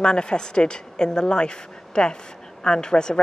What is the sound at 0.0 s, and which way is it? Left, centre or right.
Speech, left.